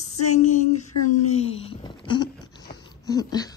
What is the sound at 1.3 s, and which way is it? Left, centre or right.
Speech, centre.